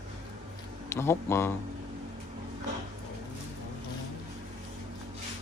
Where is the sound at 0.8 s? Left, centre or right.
Centre.